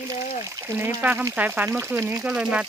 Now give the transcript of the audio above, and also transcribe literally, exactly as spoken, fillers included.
ทีนี้ป้าคำสายฝันเมื่อคืนนี้ก็เลยมา